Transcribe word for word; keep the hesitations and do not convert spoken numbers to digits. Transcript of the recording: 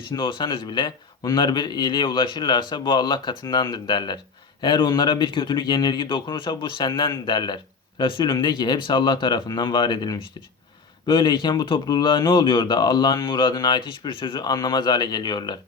İçinde olsanız bile onlar bir iyiliğe ulaşırlarsa bu Allah katındandır derler. Eğer onlara bir kötülük yenilgi dokunursa bu senden derler. Resulüm de ki hepsi Allah tarafından var edilmiştir. Böyleyken bu topluluğa ne oluyor da Allah'ın muradına ait hiçbir sözü anlamaz hale geliyorlar?